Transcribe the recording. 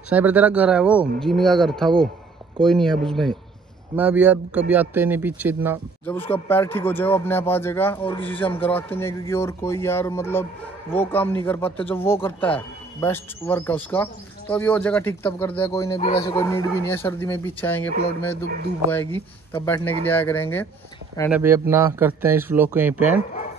Sniper तेरा घर है वो, जिमी का घर था वो, कोई नहीं है अब उसमें। मैं भी यार कभी आते नहीं पीछे इतना, जब उसका पैर ठीक हो जाएगा अपने आप आ जाएगा, और किसी से हम करवाते नहीं है क्योंकि और कोई यार मतलब वो काम नहीं कर पाते जो वो करता है, बेस्ट वर्क है उसका। तो अभी वो जगह ठीक तब कर दिया, कोई नहीं, अभी वैसे कोई नीड भी नहीं है। सर्दी में पीछे आएंगे प्लॉट में, धूप आएगी तब बैठने के लिए आया करेंगे। एंड अभी अपना करते हैं इस व्लॉग को यहीं पे एंड।